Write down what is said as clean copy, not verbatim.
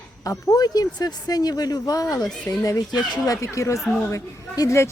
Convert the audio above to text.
А потім це все нівелювалося, і навіть я чула такі розмови. І для